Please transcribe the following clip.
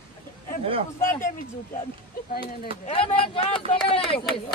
Kızlar da vidzutã. Aynen öyle. Hemen.